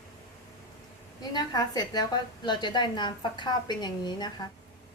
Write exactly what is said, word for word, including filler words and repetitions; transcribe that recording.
นี่นะคะ เสร็จแล้วก็เราจะได้น้ำฟักข้าวเป็นอย่างนี้นะคะ